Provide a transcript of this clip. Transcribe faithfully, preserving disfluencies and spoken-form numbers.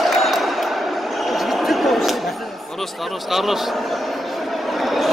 Хорош, хорош, хорош.